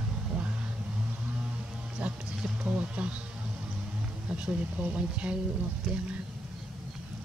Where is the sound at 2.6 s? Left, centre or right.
Right.